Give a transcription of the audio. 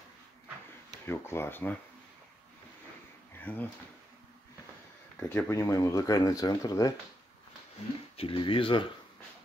Все классно. Как я понимаю, музыкальный центр, да? Телевизор.